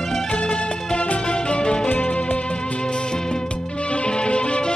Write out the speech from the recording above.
(no speech)